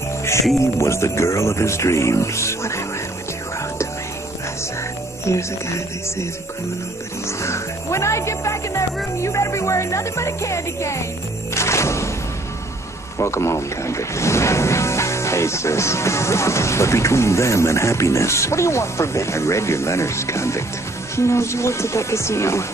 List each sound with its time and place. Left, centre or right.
0.6 s speech: left
5.2 s speech: left
7.2 s speech: left
11.5 s music: left
13.2 s speech: left